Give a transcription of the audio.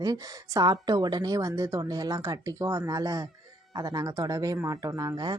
சாப்பிட்ட உடனே வந்து தொண்டையெல்லாம் கட்டிக்கும். அதனால் அதை நாங்கள் தொடவே மாட்டோம் நாங்கள்.